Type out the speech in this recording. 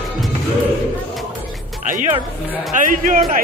അയ്യോ അയ്യോടാ.